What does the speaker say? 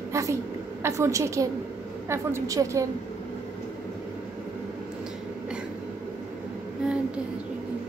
Happy, I found chicken. I found some chicken. And chicken.